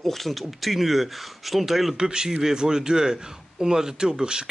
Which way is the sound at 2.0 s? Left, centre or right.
Right.